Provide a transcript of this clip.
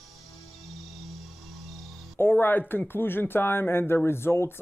All right, conclusion time, and the results